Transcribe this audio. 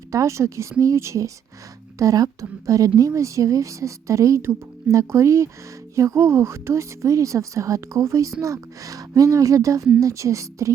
Пташок і сміючись. Та раптом перед ними з'явився старий дуб, на корі якого хтось вирізав загадковий знак. Він виглядав, наче.